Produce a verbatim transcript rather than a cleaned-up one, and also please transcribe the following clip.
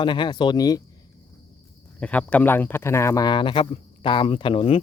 นะฮะโซนนี้ นะครับกำลังพัฒนามานะครับ ตามถนน